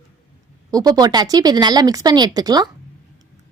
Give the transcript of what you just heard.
உப்பு போட்டாச்சு. இப்போ இது நல்லா மிக்ஸ் பண்ணி எடுத்துக்கலாம்.